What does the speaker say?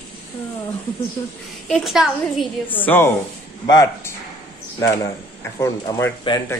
এটা আমি video. So but না না, এখন আমার প্যান্টটা।